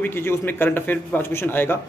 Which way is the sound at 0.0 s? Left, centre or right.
Left.